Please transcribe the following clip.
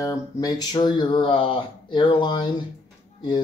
Make sure your airline is